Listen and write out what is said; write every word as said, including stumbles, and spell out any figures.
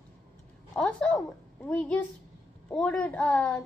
Also, we just ordered a.